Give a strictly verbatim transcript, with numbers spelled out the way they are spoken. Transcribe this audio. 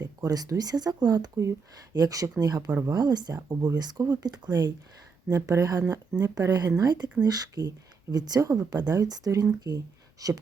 Користуйся закладкою. Якщо книга порвалася, обов'язково підклей. Не, перегана... Не перегинайте книжки, від цього випадають сторінки. Щоб